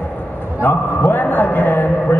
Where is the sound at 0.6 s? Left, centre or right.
Left.